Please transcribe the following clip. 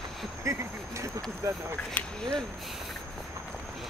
What's that noise?